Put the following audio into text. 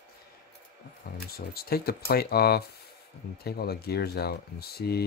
So let's take the plate off and take all the gears out and see